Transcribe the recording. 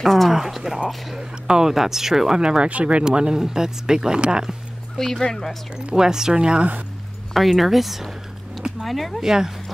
It's harder to get off. Oh, that's true. I've never actually ridden one and that's big like that. Well, you've ridden Western. Western, yeah. Are you nervous? Am I nervous? Yeah.